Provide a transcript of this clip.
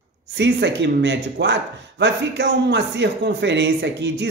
Se isso aqui mede 4, vai ficar uma circunferência aqui de